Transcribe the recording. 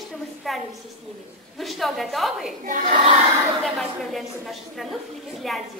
Что мы справимся с ними. Ну что, готовы? Да! Тогда мы отправляемся в нашу страну Фликерляндию.